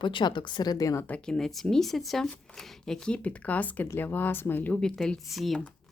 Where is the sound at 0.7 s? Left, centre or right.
Left.